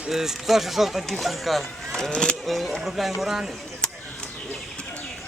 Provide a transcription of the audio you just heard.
Теж жовта дівчинка, обробляємо рани.